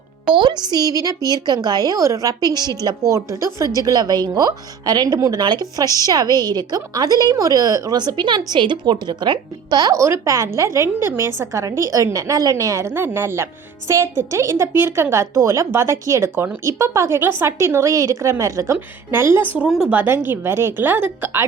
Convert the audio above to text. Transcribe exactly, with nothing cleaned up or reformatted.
தோல் சீவின பீர்க்கங்காயை ஒரு ரப்பிங் ஷீட்டில் போட்டுட்டு ஃப்ரிட்ஜுக்குள்ளே வைங்கோ. ரெண்டு மூணு நாளைக்கு ஃப்ரெஷ்ஷாகவே இருக்கும். அதுலேயும் ஒரு ரெசிபி நான் செய்து போட்டிருக்கிறேன். இப்போ ஒரு பேனில் ரெண்டு மேசக்கரண்டி எண்ணெய், நல்லெண்ணெயாக இருந்தால் நல்ல சேர்த்துட்டு இந்த பீர்க்கங்காய் தோலை வதக்கி எடுக்கணும். இப்போ பார்க்கல சட்டி நிறைய இருக்கிற மாதிரி இருக்கும். நல்லா சுருண்டு வதங்கி வரைக்கல அது.